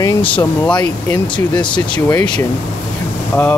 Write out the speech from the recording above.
Bring some light into this situation.